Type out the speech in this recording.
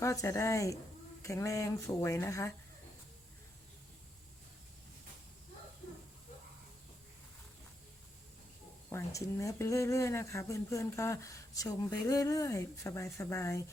ก็จะได้แข็งแรงสวยนะคะ วางชิ้นเนื้อไปเรื่อยๆนะคะ เพื่อนๆก็ชมไปเรื่อยๆ สบายๆ